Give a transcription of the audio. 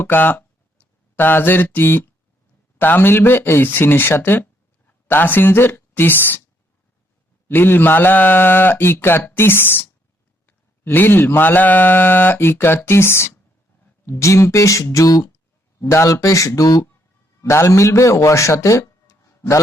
কা, তাজের তি, তা মিলবে এই সিনের সাথে, তা সিনজের তিস, লিল মালাইকাতিস, লিল মালাইকাতিস। জিম পেশ জু, দাল পেশ দু, দাল মিলবে ওয়ার সাথে, দাল।